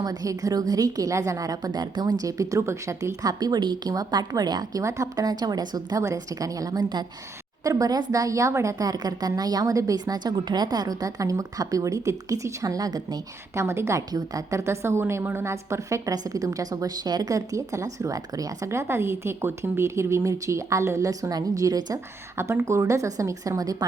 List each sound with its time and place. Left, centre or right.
0.0 s a woman's voice: right
4.8 s a woman's voice: right
6.0 s a woman's voice: right
13.6 s a woman's voice: right
14.1 s a woman's voice: right
14.5 s a woman's voice: right
15.4 s a woman's voice: right
16.1 s a woman's voice: right
21.9 s a woman's voice: right